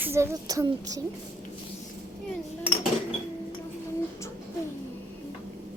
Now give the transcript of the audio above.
Size de tanıtayım. Yani ben bunu çok beğeniyorum.